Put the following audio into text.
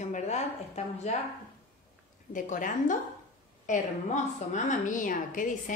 ¿Verdad? Estamos ya decorando. Hermoso, mamma mía, qué diseño.